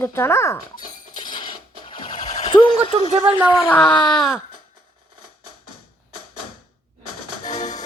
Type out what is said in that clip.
생겼잖아. 좋은 것 좀 제발 나와라.